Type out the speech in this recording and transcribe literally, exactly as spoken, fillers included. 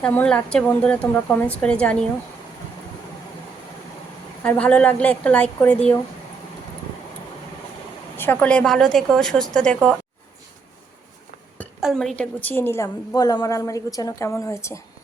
কেমন লাগছে বন্ধুরা তোমরা কমেন্টস করে জানিও, আর ভালো লাগলে একটা লাইক করে দিও। সকলে ভালো থেকো, সুস্থ থেকো। আলমারিটা গুছিয়ে নিলাম। বলো আমার আলমারি গুছানো কেমন হয়েছে?